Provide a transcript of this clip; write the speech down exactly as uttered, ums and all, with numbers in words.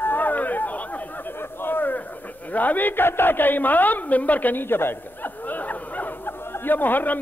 रावी कहता है कि इमाम मिंबर के नीचे बैठ गए। ये मुहर्रम।